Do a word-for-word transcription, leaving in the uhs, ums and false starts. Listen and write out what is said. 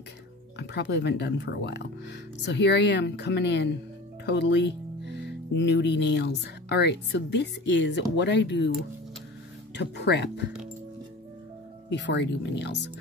I probably haven't done for a while. So here I am coming in totally nudie nails. All right, so this is what I do to prep before I do my nails.